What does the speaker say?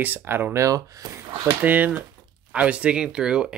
I don't know. But then I was digging through.